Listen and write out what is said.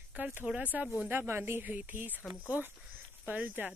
कल थोड़ा सा बूंदाबांदी हुई थी शाम को, पर ज़्यादा।